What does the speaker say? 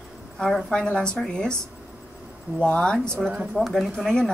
Our final answer is 1. Isulat mo po. Ganito na yan.